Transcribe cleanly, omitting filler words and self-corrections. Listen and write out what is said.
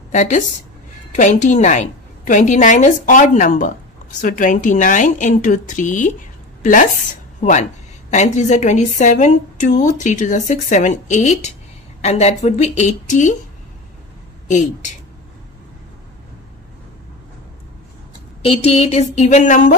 That is 29. 29 is odd number. So 29 into 3 plus 1. 9 3 is 27, 2, 3 2 is 6, 7, 8, and that would be 88. 88 is even number.